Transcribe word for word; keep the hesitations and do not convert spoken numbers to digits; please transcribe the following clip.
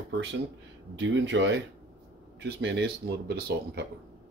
Person, do enjoy just mayonnaise and a little bit of salt and pepper.